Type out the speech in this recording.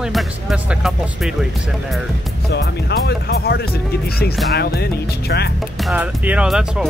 Only missed a couple Speedweeks in there. So, I mean, how hard is it to get these things dialed in each track? You know, that's what